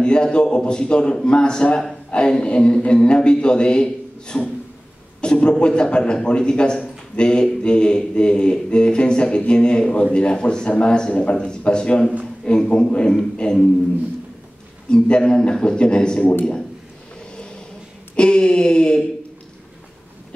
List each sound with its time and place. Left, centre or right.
0.0 s a man's voice: centre
14.9 s a man's voice: centre
18.1 s a man's voice: centre